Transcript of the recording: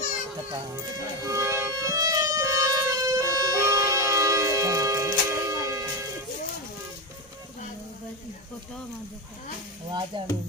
Photo.